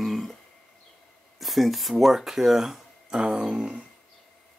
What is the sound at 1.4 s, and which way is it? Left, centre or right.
Speech, centre.